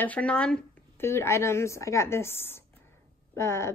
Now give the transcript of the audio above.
For non-food items, I got this